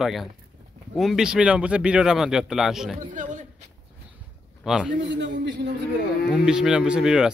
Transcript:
Ekan. 15 million bo'lsa beraveraman deyaptilar shuni. Mana. Limuzindan 15 million bo'lsa beraman. 15 million bo'lsa beraverasiz.